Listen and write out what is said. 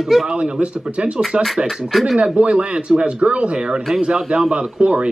Compiling a list of potential suspects, including that boy Lance, who has girl hair and hangs out down by the quarry.